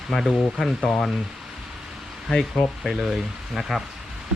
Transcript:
มาดูขั้นตอน ให้ครบไปเลยนะครับ